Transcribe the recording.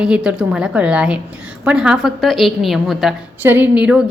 हे तर तुम्हाला कळलं आहे. पण हा फक्त एक नियम होता. शरीर निरोगी.